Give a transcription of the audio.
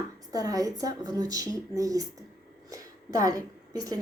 Старається вночі не їсти. Далі, після